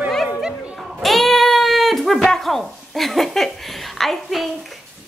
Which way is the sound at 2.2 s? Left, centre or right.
Centre.